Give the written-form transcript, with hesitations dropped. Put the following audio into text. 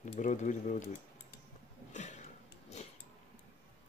ال produit ال produit.